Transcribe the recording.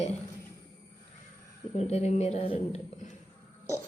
ഇവിടെ ഒരു മിററുണ്ട്.